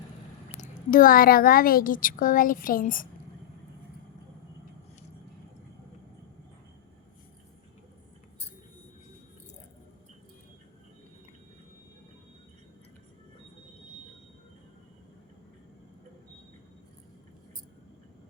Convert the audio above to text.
ద్వారగా వేగించుకోవాలి friends.